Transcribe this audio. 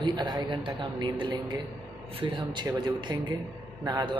अभी 2.5 घंटा का हम नींद लेंगे, फिर हम 6 बजे उठेंगे, नहा धोआ।